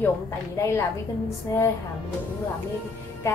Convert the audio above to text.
Dụng tại vì đây là vitamin C hàm lượng là cao.